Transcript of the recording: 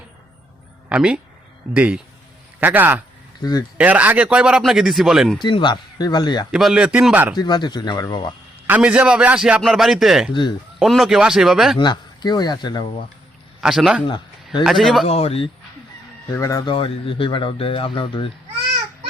আমি দেই। কাকা, এর আগে কয়বার আপনাকে দিছি বলেন? তিনবার, এইবার লিয়া। এবার লিয়ে তিনবার। তিনবার দিচ্ছি না আমার বাবা। আমি যেভাবে আসি আপনার বাড়িতে, জি। অন্য কেউ আসে এভাবে? না, কেউ আসে না বাবা। আসে না? না। আচ্ছা, দহরি, এইবারও দহরি, সেইবারও দেয়, আপনারও দেয়।